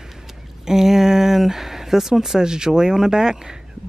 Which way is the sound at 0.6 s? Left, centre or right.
Centre.